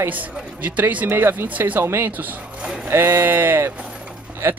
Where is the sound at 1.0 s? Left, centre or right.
Right.